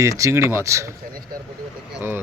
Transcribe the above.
চিংড়ি মাছ। ও।